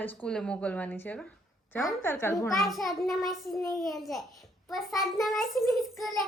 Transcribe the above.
સ્કૂલે મોકલવાની છે કા? જાઉં ને તાર કાલ ભણવા? સાધના માસી નહીં જાય, પણ સાધના માસીની સ્કૂલે.